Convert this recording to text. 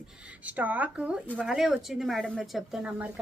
Stock ఇవాళే వచ్చింది madam, మీరు చెప్తే నమ్మరు.